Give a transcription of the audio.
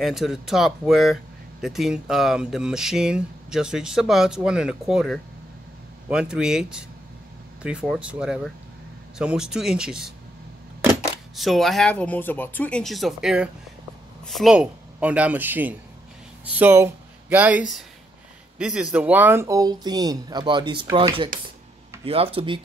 And to the top where the thing, the machine just reached about 1 1/4, 1 3/8, 3/4, whatever. So almost 2 inches. So I have almost about 2 inches of air flow on that machine. So guys, this is the one old thing about these projects. You have to be